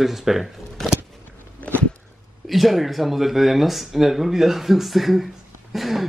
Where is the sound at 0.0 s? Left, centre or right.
Centre.